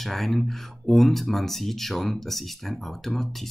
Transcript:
Erscheinen und man sieht schon, das ist ein Automatismus.